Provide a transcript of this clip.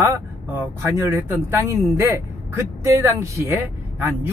관여를 했던 땅인데, 그때 당시에 한